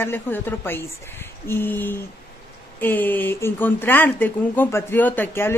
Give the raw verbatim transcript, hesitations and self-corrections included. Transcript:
Lejos de otro país y eh, encontrarte con un compatriota que hable.